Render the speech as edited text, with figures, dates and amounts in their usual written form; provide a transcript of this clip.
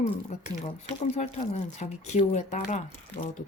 같은 거, 소금, 설탕은 자기 기호에 따라 넣어도.